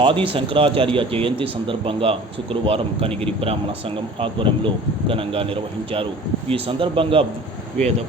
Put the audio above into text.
ఆది శంకరాచార్య జయంతి సందర్భంగా శుక్రవారం కనిగిరి బ్రాహ్మణ సంఘం ఆధ్వర్యంలో ఘనంగా నిర్వహించారు. ఈ సందర్భంగా వేద